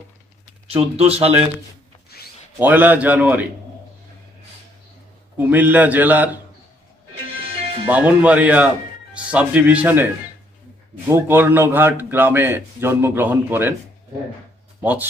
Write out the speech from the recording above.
14 সালের 1 জানুয়ারি কুমিল্লা জেলার বামনবাড়িয়া সাব ডিভিশনের গোকর্ণঘাট গ্রামে জন্মগ্রহণ করেন। মৎস্য।